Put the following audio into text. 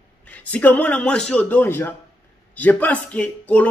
Sika mwana mwasi oyo Donja, je pense que.